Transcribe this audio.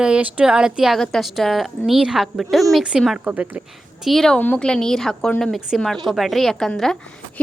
ಎಷ್ಟು ಅಳತೆ ಆಗುತ್ತೆ ಅಷ್ಟು ನೀರು ಹಾಕಿಬಿಟ್ಟು ಮಿಕ್ಸಿ ಮಾಡ್ಕೋಬೇಕ್ರಿ. ತೀರಾ ಒಮ್ಮುಕ್ಲೆ ನೀರು ಹಾಕ್ಕೊಂಡು ಮಿಕ್ಸಿ ಮಾಡ್ಕೋಬೇಡ್ರಿ, ಯಾಕಂದ್ರೆ.